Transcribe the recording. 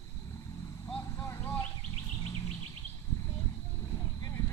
Oh, sorry, right.